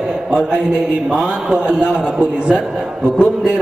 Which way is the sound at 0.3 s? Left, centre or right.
Centre.